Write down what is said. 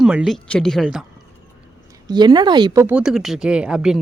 மல்லி செடிகள் தான். என்னடா இப்போ பூத்துக்கிட்டு இருக்கே அப்படின்னு.